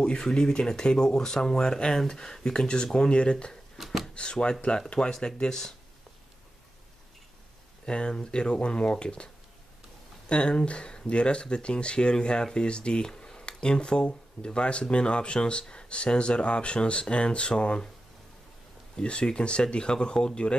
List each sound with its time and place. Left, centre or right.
0.0 s speech: left
3.7 s a sound: centre
4.1 s speech: left
7.8 s speech: left
18.9 s speech: left